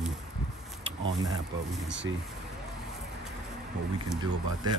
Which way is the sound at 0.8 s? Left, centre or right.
Right.